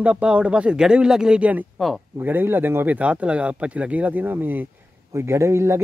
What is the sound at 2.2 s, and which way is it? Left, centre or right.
A man's voice, right.